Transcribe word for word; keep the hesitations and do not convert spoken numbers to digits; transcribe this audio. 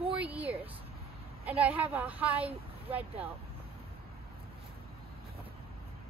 Four years, and I have a high red belt.